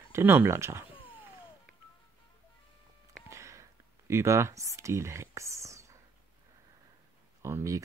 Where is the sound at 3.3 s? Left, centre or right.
Right.